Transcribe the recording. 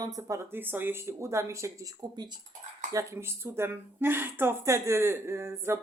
Paradiso, jeśli uda mi się gdzieś kupić jakimś cudem, to wtedy zrobię.